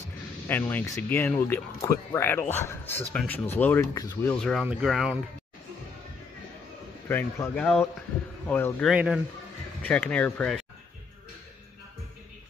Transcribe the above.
End links again, we'll get a quick rattle. Suspension's loaded because wheels are on the ground. Drain plug out, oil draining, checking air pressure.